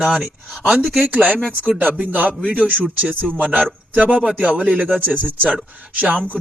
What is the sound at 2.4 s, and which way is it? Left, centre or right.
Speech, centre.